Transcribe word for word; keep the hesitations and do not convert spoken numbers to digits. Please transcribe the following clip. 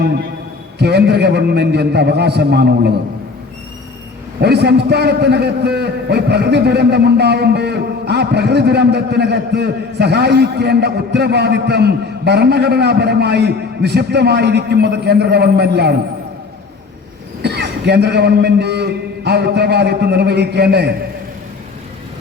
കേന്ദ്ര ഗവൺമെന്റ് എന്ത് അവകാശമാണുള്ളത്? ഒരു സംസ്ഥാനത്തിനകത്ത് ഒരു പ്രകൃതി ദുരന്തമുണ്ടാവുമ്പോൾ ആ പ്രകൃതി ദുരന്തത്തിനകത്ത് സഹായിക്കേണ്ട ഉത്തരവാദിത്തം ഭരണഘടനാപരമായി നിക്ഷിപ്തമായിരിക്കുന്നത് കേന്ദ്ര ഗവൺമെന്റിലാണ്. കേന്ദ്ര ഗവൺമെന്റ് ആ ഉത്തരവാദിത്വം നിർവഹിക്കേണ്ടേ?